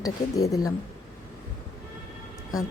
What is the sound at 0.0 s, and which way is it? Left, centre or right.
Speech, centre.